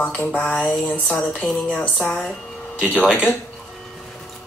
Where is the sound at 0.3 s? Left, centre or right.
Left.